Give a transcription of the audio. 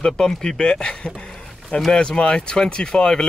The bumpy bit, and there's my 25